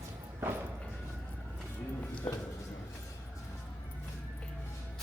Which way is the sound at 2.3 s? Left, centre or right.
Left.